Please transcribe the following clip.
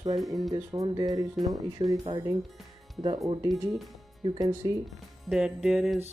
Well, in this phone there is no issue regarding the OTG. You can see that there is